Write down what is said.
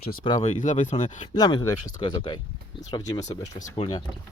Czy z prawej i z lewej strony. Dla mnie tutaj wszystko jest ok. Sprawdzimy sobie jeszcze wspólnie.